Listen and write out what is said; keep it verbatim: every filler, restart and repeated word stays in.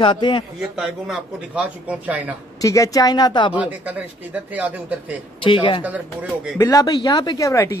दिखाते हैं। ये ताइबो मैं आपको दिखा चुका हूँ, चाइना। ठीक है, चाइना ताबो। आधे कलर इसके इधर थे, आधे उधर थे। ठीक है। कलर पूरे हो गए। बिल्ला भाई, यहाँ पे क्या वैरायटी?